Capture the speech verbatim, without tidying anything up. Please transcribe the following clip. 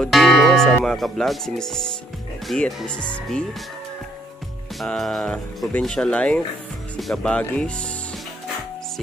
D, no, sa mga ka-vlog, si Missus D at Missus B. Uh, Provincial Life, si Kabagis, si